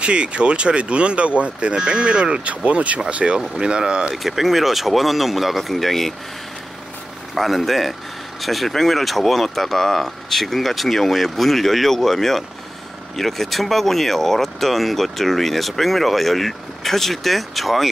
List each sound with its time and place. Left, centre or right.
0.0 s speech: right
4.1 s speech: centre
7.3 s speech: centre